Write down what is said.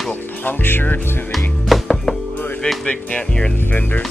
To a puncture to the big, big dent here in the fender.